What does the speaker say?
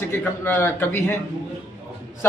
के कवि हैं।